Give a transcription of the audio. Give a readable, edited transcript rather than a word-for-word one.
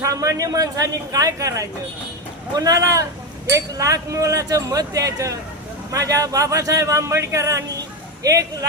सामान्य माणसांनी काय करायचं? कोणाला 1 लाख मोलाचं मत द्यायचं? माझ्या बाबासाहेब आंबेडकरांनी 1 लाख.